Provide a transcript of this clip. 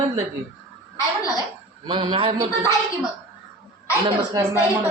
म्हणलं की. काय म्हणलं काय? मग मी हाय म्हणतो. इथंच आहे की मग. आहे की मग? नमस्कार नाही म्हणत.